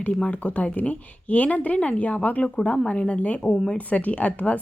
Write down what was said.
Ready ಮಾಡ್ಕೋತಾ ಇದ್ದೀನಿ. ಏನಂದರೆ ನಾನು ಯಾವಾಗಲೂ ಕೂಡ ಮನೆಯಲ್ಲೇ ಹೋಮ್ ಮೇಡ್ ಸರಿ ಅಥವಾ.